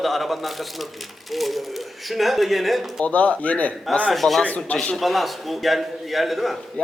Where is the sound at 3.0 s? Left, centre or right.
Left.